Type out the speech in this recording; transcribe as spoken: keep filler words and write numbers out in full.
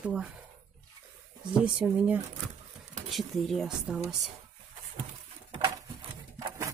Здесь у меня четыре осталось.